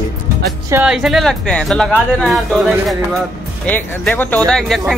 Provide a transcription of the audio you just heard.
अच्छा इसलिए लगते हैं, तो लगा देना यार 14 इंजेक्शन। एक देखो 14 इंजेक्शन।